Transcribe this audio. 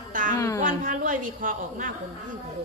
ตามพรพารวยวิเคราะห์ออกมาคนยิ่ง